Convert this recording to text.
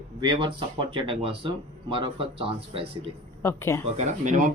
Weaver support చేయడం కోసం మరొక ఛాన్స్ ప్రైస్ ఇది. ఓకేనా? మినిమం.